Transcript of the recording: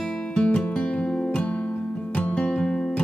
(no speech)